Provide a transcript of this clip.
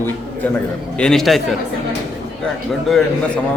ಚೆನ್ನಾಗಿದೆ. ಏನು ಇಷ್ಟ ಆಯ್ತು ಸರ್? ಗಂಡು ಹೆಣ್ಣನ್ನ ಸಮ.